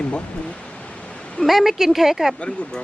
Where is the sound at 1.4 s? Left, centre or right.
Centre.